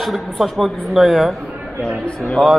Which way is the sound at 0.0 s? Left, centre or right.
Centre.